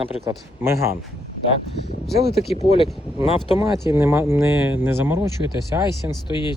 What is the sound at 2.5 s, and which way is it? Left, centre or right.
Speech, left.